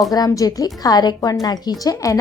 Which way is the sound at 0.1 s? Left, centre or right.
Left.